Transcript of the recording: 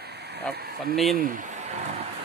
ครับปลานิล